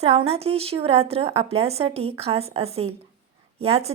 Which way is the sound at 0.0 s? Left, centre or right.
Right.